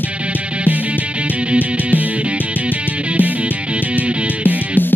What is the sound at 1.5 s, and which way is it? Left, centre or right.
Music, right.